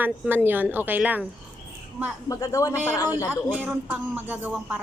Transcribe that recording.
Month man yon, okay lang. Magagawa ng paraan nila Meron at doon. Meron pang magagawang paraan.